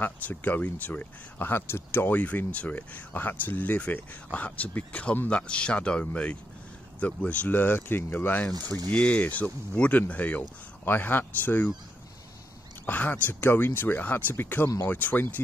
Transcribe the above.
Had to go into it. I had to dive into it. I had to live it. I had to become that shadow me that was lurking around for years, that wouldn't heal. I had to go into it. I had to become my 20.